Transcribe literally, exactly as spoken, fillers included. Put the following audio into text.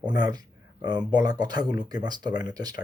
ওনার বলা কথাগুলোকে বাস্তবায়নের চেষ্টা।